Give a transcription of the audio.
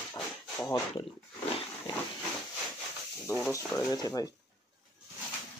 बहुत बड़ी। दो रोज पड़ गए थे भाई।